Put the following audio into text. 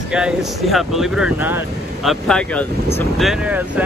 Guys, yeah, believe it or not, I packed some dinner.